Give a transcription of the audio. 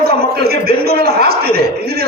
ಮಕ್ಕಳಿಗೆ ಬೆಂಗಳೂರಲ್ಲಿ ಹಾಸ್ಟೆಲ್ ಇದೆ, ಇಂಜಿನಿಯರ್.